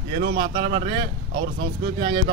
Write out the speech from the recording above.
ಏನೂ ಮಾತಾಡಬೇಡ್ರಿ. ಅವ್ರ ಸಂಸ್ಕೃತಿ ಹೆಂಗೈತೆ.